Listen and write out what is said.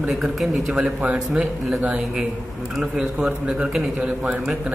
Breaker के नीचे वाले पॉइंट्स में लगाएंगे। न्यूट्रल फेज को अर्थ ब्रेकर के नीचे वाले पॉइंट में।